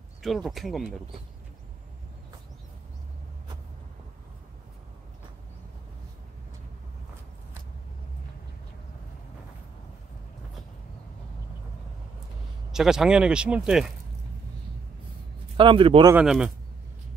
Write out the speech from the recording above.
쪼르륵 캔 겁니다, 이렇게. 제가 작년에 이거 심을 때 사람들이 뭐라고 하냐면,